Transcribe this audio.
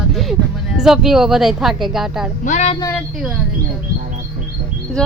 જો પીવો બધાય થાકે ગાટાડ. મારા હાથનો નથી પીવાનો. જો.